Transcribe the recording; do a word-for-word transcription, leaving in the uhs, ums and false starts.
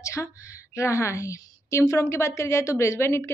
अच्छा रहा है। टीम फ्रॉम की बात करी जाए तो ब्रिस्बेन हीट के।